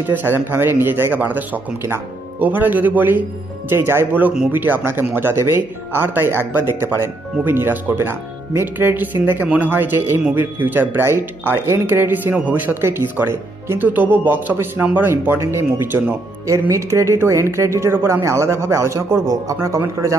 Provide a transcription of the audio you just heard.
Shazam family নিজের জায়গা বানাতে সক্ষম কিনা। ওভারঅল যদি বলি যে যাই বলুক, মুভিটি আপনাকে মজা দেবেই, আর তাই একবার দেখতে পারেন, মুভি নিরাশ করবে না। Mid credit scene দেখে মনে হয় যে এই মুভির future bright, R and credit সিনও ভবিষ্যৎকে টিজ করে, কিন্তু তবু বক্স অফিস নাম্বারও ইম্পর্টেন্ট এই মুভির জন্য। এর mid credit O and ক্রেডিটের উপর আমি আলাদাভাবে আলোচনা করব, আপনারা কমেন্ট করে।